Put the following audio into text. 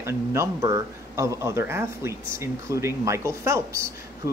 A number of other athletes, including Michael Phelps, who